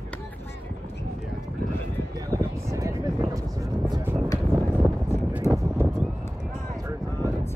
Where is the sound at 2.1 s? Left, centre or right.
Centre.